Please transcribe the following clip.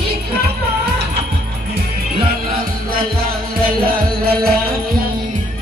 La la la la la la la la.